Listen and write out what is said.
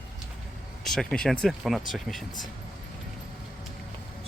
3 miesięcy? Ponad 3 miesięcy.